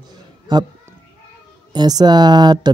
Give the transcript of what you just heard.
अब ऐसा।